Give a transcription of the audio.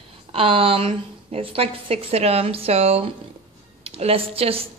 It's like 6 of them, so let's just